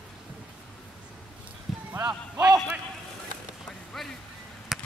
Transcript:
Voilà. Bon.